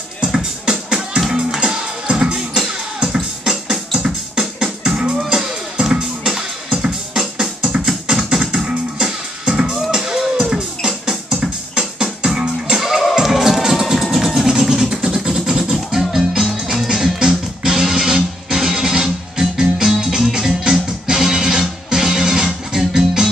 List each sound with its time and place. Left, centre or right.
0.2 s music: centre
2.0 s music: right
8.5 s music: right
14.0 s vehicle: centre
15.1 s music: centre